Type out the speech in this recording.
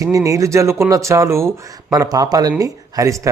చిన్ని నీళ్లు జల్లుకున్న చాలు, మన పాపాలన్నీ హరిస్తారు.